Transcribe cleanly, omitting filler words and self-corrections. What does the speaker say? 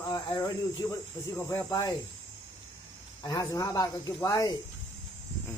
ไอ้ 100 ซื้อไปซื้อกาแฟไป ไอ้ 55 บาทก็เก็บไว้